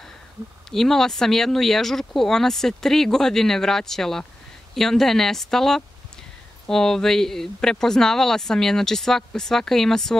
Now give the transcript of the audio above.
Imala sam jednu ježurku, ona se 3 godine vraćala i onda je nestala. Prepoznavala sam je, znači svaka ima svoj.